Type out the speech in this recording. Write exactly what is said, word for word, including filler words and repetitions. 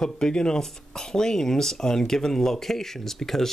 Put big enough claims on given locations, because